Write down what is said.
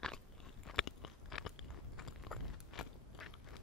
(no speech)